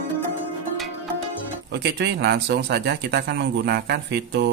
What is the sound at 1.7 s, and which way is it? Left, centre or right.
Speech, right.